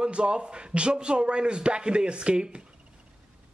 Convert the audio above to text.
Runs off, jumps on Reiner's back, and they escape.